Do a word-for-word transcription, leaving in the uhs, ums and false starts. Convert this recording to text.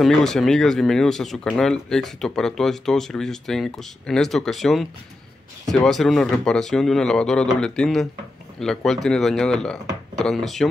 Amigos y amigas, bienvenidos a su canal Éxito para todas y todos servicios técnicos. En esta ocasión se va a hacer una reparación de una lavadora doble tina, la cual tiene dañada la transmisión.